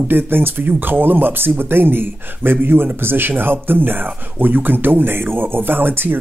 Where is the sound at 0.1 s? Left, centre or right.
Right.